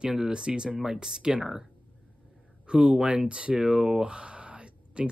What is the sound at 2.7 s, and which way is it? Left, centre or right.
Speech, right.